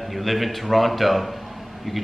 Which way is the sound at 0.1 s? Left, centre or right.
Centre.